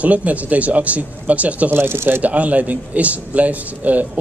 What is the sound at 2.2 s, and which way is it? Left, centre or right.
A man's voice, right.